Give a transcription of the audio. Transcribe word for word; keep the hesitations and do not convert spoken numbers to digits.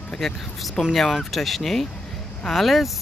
Tak jak wspomniałam wcześniej, ale